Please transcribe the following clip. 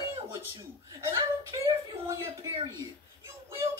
With you. And I don't care if you on your period. You will.